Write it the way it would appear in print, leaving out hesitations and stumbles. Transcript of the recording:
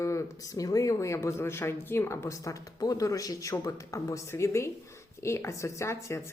Сміливий, або залишай дім, або старт подорожі, чоботи або сліди. І асоціація.